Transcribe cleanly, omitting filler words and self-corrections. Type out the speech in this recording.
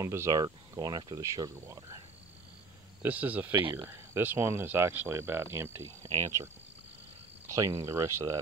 Berserk, going after the sugar water. This is a feeder. This one is actually about empty. Ants are cleaning the rest of that.